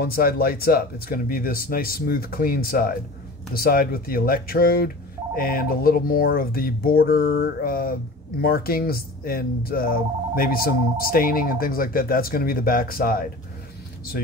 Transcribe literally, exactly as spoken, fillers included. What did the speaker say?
One side lights up. It's gonna be this nice, smooth, clean side. The side with the electrode and a little more of the border uh, markings and uh, maybe some staining and things like that, that's gonna be the back side. So